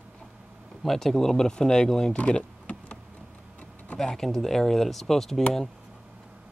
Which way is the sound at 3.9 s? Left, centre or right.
Centre.